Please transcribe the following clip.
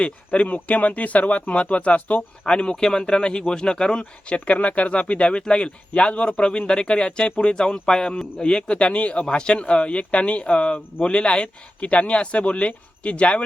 तरी मुख्यमंत्री सर्वात महत्त्वाचा असतो आणि मुख्यमंत्र्यांना ही घोषणा करून शेतकऱ्यांना कर्जमाफी द्यावीच लागेल. याचबरोबर प्रवीण दरेकर याच्याही पुढे जाऊन एक त्यांनी भाषण, एक त्यांनी बोललेले आहेत की त्यांनी असं बोलले की ज्यावेळी